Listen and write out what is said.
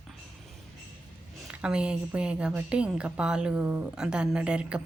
అవి ఎగిపోయాయి కాబట్టి ఇంకా పాలు దాన్ని డైరెక్ట్గా.